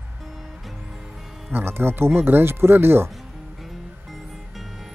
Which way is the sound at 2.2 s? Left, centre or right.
Right.